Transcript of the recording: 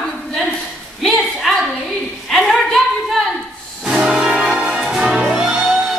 Presents Miss Adelaide and her debutantes.